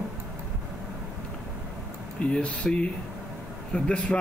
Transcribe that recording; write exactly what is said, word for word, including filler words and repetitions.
P S C. So this one.